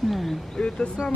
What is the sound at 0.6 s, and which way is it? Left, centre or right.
Speech, left.